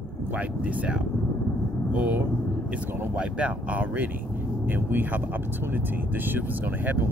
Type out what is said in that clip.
Wipe this out. Or it's going to wipe out already. And we have the opportunity. The shift is going to happen.